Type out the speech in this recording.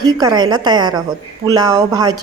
ही करायला तयार आहोत. पुलाव, भाजी.